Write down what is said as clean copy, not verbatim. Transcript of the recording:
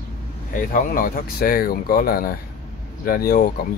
Hệ thống nội thất xe gồm có là radio cộng.